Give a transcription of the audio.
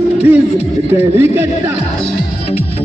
His delicate touch.